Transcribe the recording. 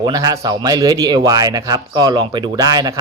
นะฮะเสาไม้เลื้อย DIY นะครับก็ลองไปดูได้นะครับ